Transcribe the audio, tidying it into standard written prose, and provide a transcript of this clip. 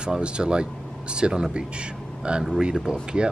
If I was to like sit on a beach and read a book, yeah,